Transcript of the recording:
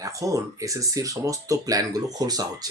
এখন এসএসসির সমস্ত প্ল্যানগুলো খোলসা হচ্ছে।